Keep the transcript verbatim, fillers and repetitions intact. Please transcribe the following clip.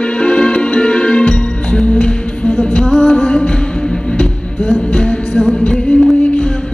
Too late for the party, but that don't mean we can't.